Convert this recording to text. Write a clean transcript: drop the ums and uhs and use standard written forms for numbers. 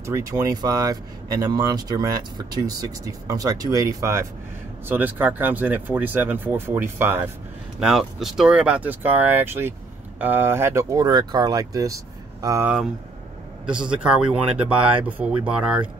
$325, and the Monster mats for $260. I'm sorry, $285. So this car comes in at $47,445. Now, the story about this car, I actually had to order a car like this. This is the car we wanted to buy before we bought our